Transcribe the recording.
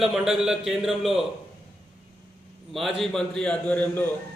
మండల కేంద్రంలో మాజీ మంత్రి ఆధ్వర్యంలో.